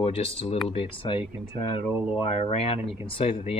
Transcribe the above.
Just a little bit so you can turn it all the way around, and you can see that the